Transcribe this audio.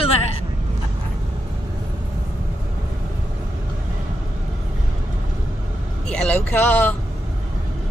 There. Yellow car.